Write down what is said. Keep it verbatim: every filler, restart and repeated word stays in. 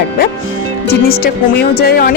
লাগবে, জিনিসটা কমেও যায় অনেক।